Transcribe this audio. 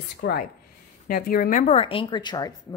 Describe. Now, if you remember our anchor charts,